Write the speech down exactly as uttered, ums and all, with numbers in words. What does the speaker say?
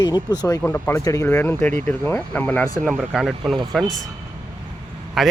இனிப்பு சுவை கொண்ட பழச்செடிகள் வேணும்னு தேடிட்டு இருக்கவங்க நம்ம நர்சரி நம்பரை கான்டாக்ட் பண்ணுங்கள் ஃப்ரெண்ட்ஸ். அதே.